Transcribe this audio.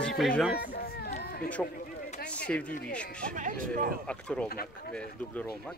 Koyacağım. Ve çok sevdiği bir işmiş. Aktör olmak ve dublör olmak.